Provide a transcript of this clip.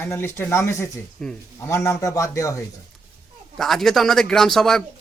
Final লিস্টে নাম এসেছে, আমার নামটা বাদ দেওয়া হয়েছে। তা আজকে তো আপনাদের গ্রাম সভায়।